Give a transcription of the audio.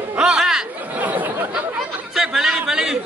Ha. Sik baleni.